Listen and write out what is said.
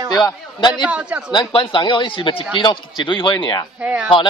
对吧？咱观赏用，伊是毋是一支拢一蕊花尔？吼。